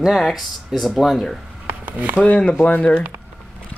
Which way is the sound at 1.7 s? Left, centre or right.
Right.